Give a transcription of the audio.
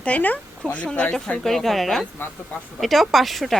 তাই না? খুব সুন্দর একটা ফুলকারি গারারা। মাত্র 500 টাকা। এটাও 500 টাকা।